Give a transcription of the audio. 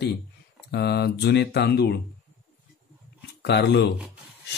जुने तांदूळ, कारलं.